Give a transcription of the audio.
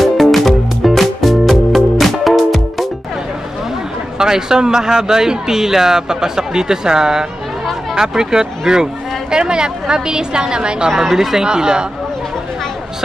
Okay, so mahaba yung pila papasok dito sa Apricot Grove. Pero mabilis lang naman siya. Mabilis lang yung pila. Oo.